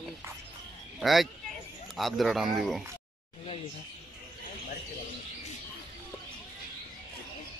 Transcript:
এই আদ্রা টান দিব।